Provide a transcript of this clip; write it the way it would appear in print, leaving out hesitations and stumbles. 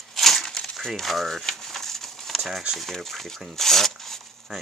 Pretty hard to actually get a pretty clean cut.